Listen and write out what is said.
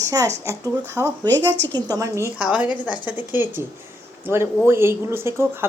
শ্বাস এক টুকরো খাওয়া হয়ে গেছে, কিন্তু আমার মেয়ে খাওয়া হয়ে গেছে, তার সাথে খেয়েছে। এবারে ও এইগুলো থেকেও খাবে।